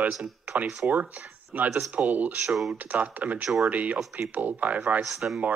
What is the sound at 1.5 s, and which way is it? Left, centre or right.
Speech, right.